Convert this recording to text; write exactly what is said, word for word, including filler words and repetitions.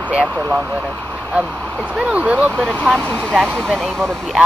After a long winter. Um, it's been a little bit of time since he's actually been able to be out.